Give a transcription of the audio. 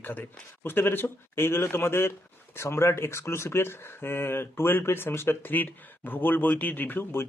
পরীক্ষাতে। বুঝতে পেরেছো? এইগুলো তোমাদের সম্রাট এক্সক্লুসিভের 12-এর সেমিস্টার 3-র ভূগোল বইটির রিভিউ। বই।